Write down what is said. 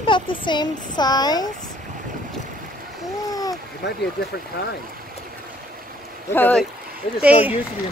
About the same size. Yeah. It might be a different kind. Look, they're just so used to being